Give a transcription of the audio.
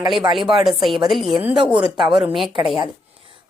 வழிபாடு செய்வதில் எந்த ஒரு தவறுமே கிடையாது.